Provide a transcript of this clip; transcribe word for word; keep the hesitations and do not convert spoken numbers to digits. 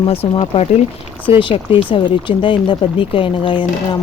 ಸುಮಾ ಪಾಟೀಲ್, ಶ್ರೀ ಶಕ್ತಿ ಸವೇರಿ ಚಿಂದ ಇಂದ ಬದ್ನಿಕಾಯಿ ಎಣ್ಣೆಗಾಯಿ ಅಂದ್ರೆ.